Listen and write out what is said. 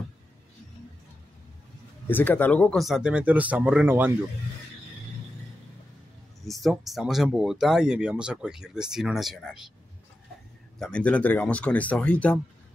Ese catálogo constantemente lo estamos renovando. ¿Listo? Estamos en Bogotá y enviamos a cualquier destino nacional. También te lo entregamos con esta hojita.